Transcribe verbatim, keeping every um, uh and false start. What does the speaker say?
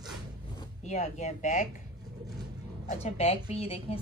ये आ गया बैक। अच्छा, बैक पे ये देखें।